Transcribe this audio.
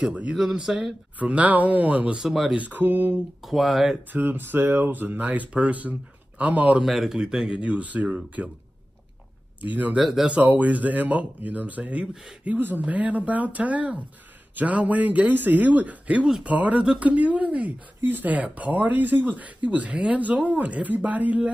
Killer. You know what I'm saying? From now on, when somebody's cool, quiet to themselves, a nice person, I'm automatically thinking you a serial killer. You know, that's always the MO. You know what I'm saying? He was a man about town. John Wayne Gacy, he was part of the community. He used to have parties. He was hands-on. Everybody